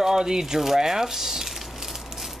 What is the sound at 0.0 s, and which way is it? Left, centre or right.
Speech, centre.